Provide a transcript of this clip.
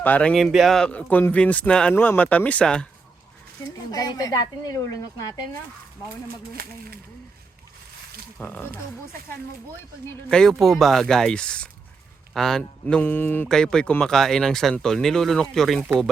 Parang hindi convinced na ano matamis ah. Yung ganito dati nilulunok natin, no? Bawal na maglunok ngayon ng boy. Oo. Tutubo sa tiyan mo, boy, pag nilunok Kayo po ba, guys? Nung kayo po'y kumakain ng santol, nilulunok nyo rin po ba?